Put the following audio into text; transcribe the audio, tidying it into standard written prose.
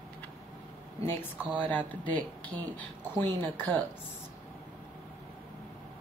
Next card out the deck, Queen of Cups.